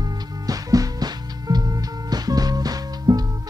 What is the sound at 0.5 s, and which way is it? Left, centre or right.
Music, right.